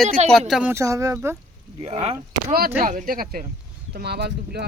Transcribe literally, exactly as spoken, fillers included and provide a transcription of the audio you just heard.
এতে কতটা মোচা হবে আব্বা? কত হবে দেখাচ্ছে এরকম। তো মা বাল দুগুলো।